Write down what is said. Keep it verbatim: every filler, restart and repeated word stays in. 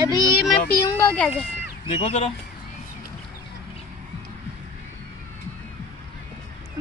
अभी मैं पीऊंगा कैसे? देखो जरा।